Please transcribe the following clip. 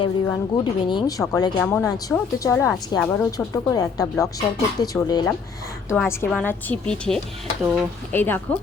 Everyone, good evening. সকলে কেমন আছো? তো চলো আজকে আবারও ছোট্ট করে একটা ব্লগ শেয়ার করতে চলে এলাম। তো আজকে বানাচ্ছি পিঠে। তো এই দেখো।